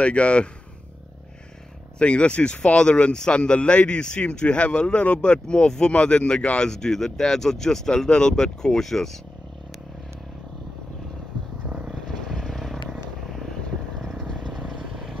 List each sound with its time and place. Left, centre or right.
0.0 s a man's voice: left
2.0 s a man's voice: left
6.7 s speech: centre
11.6 s vehicle: right
11.9 s vehicle: centre
13.9 s vehicle: centre